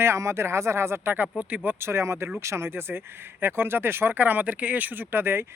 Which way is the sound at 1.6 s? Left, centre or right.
Right.